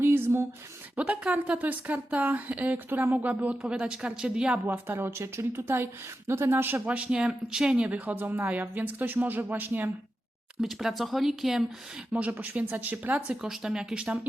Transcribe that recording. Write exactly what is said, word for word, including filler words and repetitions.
Bo ta karta to jest karta, y, która mogłaby odpowiadać karcie diabła w tarocie, czyli tutaj no te nasze właśnie cienie wychodzą na jaw, więc ktoś może właśnie być pracoholikiem, może poświęcać się pracy kosztem jakiejś tam.